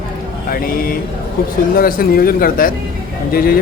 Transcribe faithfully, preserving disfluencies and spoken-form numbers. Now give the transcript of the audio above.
आणि खूप सुंदर असं नियोजन करतायत, म्हणजे जे जे.